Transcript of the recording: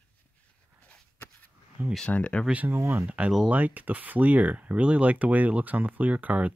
We signed every single one. I like the Fleer. I really like the way it looks on the Fleer cards.